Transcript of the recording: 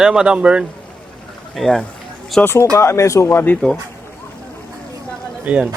Ayan, Madam Bern. Ayan. So, suka, may suka dito. Ayan.